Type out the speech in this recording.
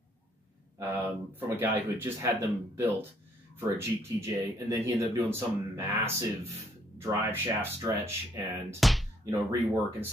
From a guy who had just had them built for a Jeep TJ, and then he ended up doing some massive drive shaft stretch and, you know, rework. And